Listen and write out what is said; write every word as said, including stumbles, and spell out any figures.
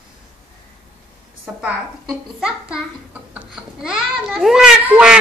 ספה. ספה. לא, לא.